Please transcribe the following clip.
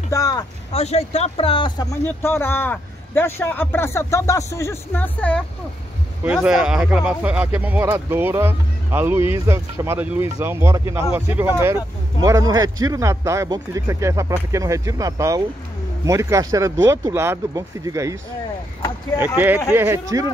Ajeitar a praça, monitorar, deixar a praça toda suja, isso não é certo. Pois é, a reclamação, aqui é uma moradora, a Luísa, chamada de Luizão, mora aqui na rua Silvio Romero, mora no Retiro Natal. É bom que se diga que essa praça aqui é no Retiro Natal. Monte Castelo é do outro lado, bom que se diga isso. É, aqui é Retiro.